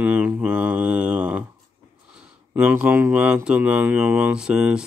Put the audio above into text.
Aveva. L'ho comprato dal mio.